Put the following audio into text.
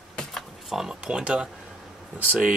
Let me find my pointer. You'll see